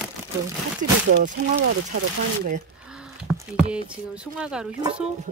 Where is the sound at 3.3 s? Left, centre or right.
Centre.